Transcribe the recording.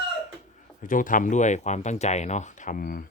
ช่างโจ๊กทำด้วยความตั้งใจเนาะทำ